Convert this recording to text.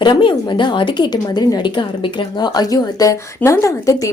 ரம்யாவும் வந்து அதுக்கேற்ற மாதிரி நடிக்க ஆரம்பிக்கிறாங்க. ஐயோ அத்தை, நான் தான் அத்தை.